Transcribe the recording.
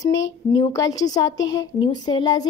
में new cultures आते हैं, न्यू सिविलाइजेशन।